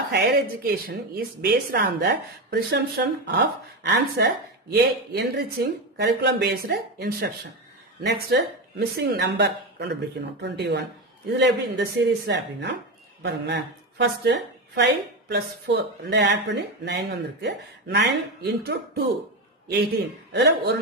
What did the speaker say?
Higher education is based on the presumption of answer A, enriching curriculum based instruction. Next missing number கண்டுபிடிக்கணும் 21. இதுல எப்படி இந்த சீரீஸ்ல அப்படின்னா பாருங்களேன், ஃபர்ஸ்ட் 5 + 4 ரெண்டையும் ஆட் பண்ணி 9 வந்திருக்கு. 9 into 2 18. அதுல ஒரு